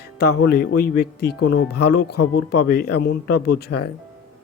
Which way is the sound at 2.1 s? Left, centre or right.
Left.